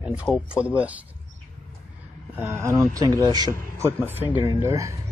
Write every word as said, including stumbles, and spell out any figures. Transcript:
and hope for the best. Uh, I don't think that I should put my finger in there.